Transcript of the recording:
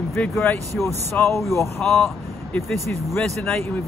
Invigorates your soul, your heart, if this is resonating with